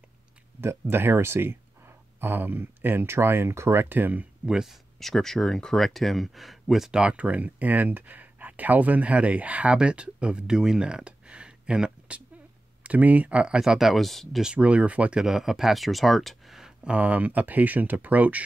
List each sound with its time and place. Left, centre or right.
0.6 s speech: right
4.5 s speech: centre
5.0 s speech: centre
7.0 s speech: right
12.8 s speech: right
13.6 s speech: centre
14.6 s speech: right
15.1 s speech: centre
16.8 s speech: right